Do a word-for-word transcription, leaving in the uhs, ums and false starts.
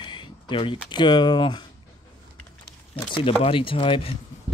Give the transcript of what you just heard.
There you go. Let's see the body type.